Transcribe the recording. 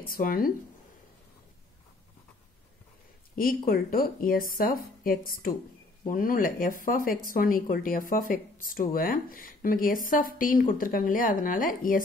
X1 equal to S of x2. ஒன்றும் இல்லை, f of x1 equal to f of x2வை நமக்கு S of டீன்னு கொடுத்துருக்காங்க இல்லையா, அதனால.